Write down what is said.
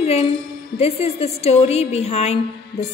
Children, this is the story behind the